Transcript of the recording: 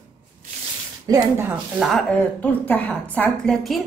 اللي عندها الطول تاعها 39.